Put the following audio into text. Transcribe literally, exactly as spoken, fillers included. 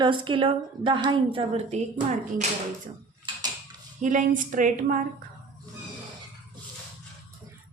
Plus केलं, दहा इंचावरती एक मार्किंग करायचं. ही line straight mark.